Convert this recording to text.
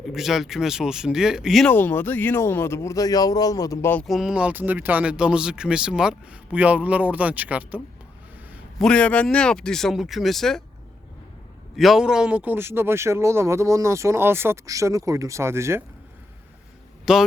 Güzel kümes olsun diye. Yine olmadı, yine olmadı. Burada yavru almadım. Balkonumun altında bir tane damızlık kümesim var. Bu yavruları oradan çıkarttım. Buraya ben ne yaptıysam bu kümese yavru alma konusunda başarılı olamadım. Ondan sonra alsat kuşlarını koydum sadece. Daha